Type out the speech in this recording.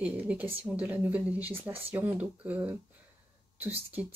Les questions de la nouvelle législation, donc tout ce qui